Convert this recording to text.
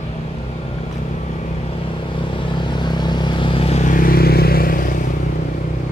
(no speech)